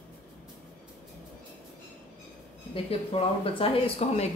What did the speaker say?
देखिए थोड़ा और बचा है, इसको हम एक